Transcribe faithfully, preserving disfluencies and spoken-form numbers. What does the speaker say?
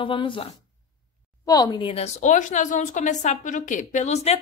Então, vamos lá. Bom, meninas, hoje nós vamos começar por o quê? Pelos detalhes.